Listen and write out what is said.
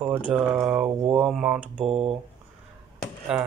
Called wall mountable.